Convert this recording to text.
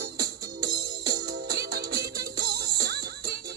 Kitang-kitang ko sa aking.